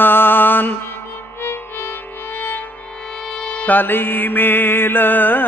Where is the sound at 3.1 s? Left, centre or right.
Centre.